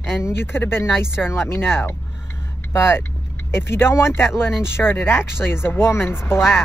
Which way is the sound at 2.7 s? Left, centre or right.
Left.